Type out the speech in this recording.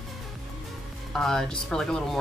Just for like a little more